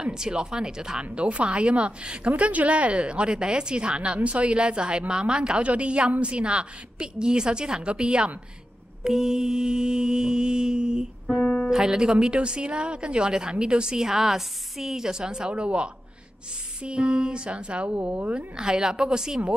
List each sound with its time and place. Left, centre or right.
0.0 s a woman's voice: centre
1.1 s a woman's voice: right
9.0 s a woman's voice: centre
11.4 s speech: centre
11.7 s a woman's voice: centre
18.6 s a woman's voice: centre